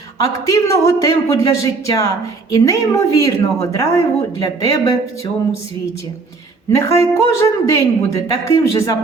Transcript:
Активного темпу для життя і неймовірного драйву для тебе в цьому світі. Нехай кожен день буде таким же.